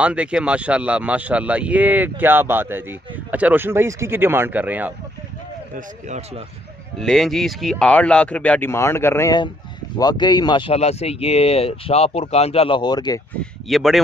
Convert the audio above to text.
देखिए माशाल्लाह माशाल्लाह, ये क्या बात है जी। अच्छा रोशन भाई, इसकी क्या डिमांड कर रहे हैं आप? इसकी 8 लाख। लें जी, इसकी 8 लाख रुपया डिमांड कर रहे हैं। वाकई माशाल्लाह से ये शाहपुर कांजरा लाहौर के ये बड़े।